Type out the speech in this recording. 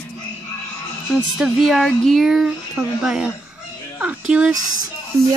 It's the VR gear, powered by a Oculus.